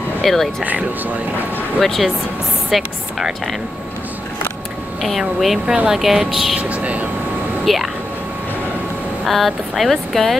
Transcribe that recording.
Italy time. Feels like. Which is 6 our time. And we're waiting for our luggage. 6 a.m. Yeah. The flight was good.